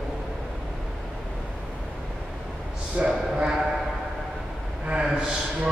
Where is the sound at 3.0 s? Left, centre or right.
Centre.